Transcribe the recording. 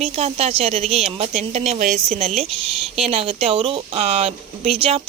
ಲಕ್ಷ್ಮೀಕಾಂತಾಚಾರ್ಯರಿಗೆ 88ನೇ ವಯಸ್ಸಿನಲ್ಲಿ ಏನಾಗುತ್ತೆ, ಅವರು ಬಿಜಾಪುರ.